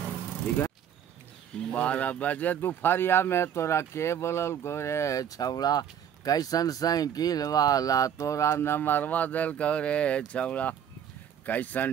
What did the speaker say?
ठीक है। 12 बजे दोपहरिया में तोरा के बोलल रे छौड़ा, कैसन साइकिल वाला तोरा नंबरवा देलको रे छौड़ा, कैसन।